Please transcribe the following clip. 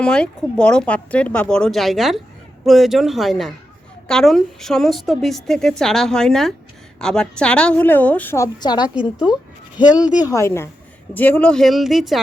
সময় খুব বড় পাত্রের বা বড় জায়গার প্রয়োজন হয় না, কারণ সমস্ত বীজ থেকে চারা হয় না। আবার চারা হলেও সব চারা কিন্তু হেলদি হয় না। যেগুলো হেলদি চারা।